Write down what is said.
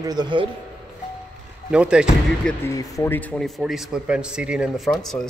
Under the hood, note that you do get the 40-20-40 split bench seating in the front, so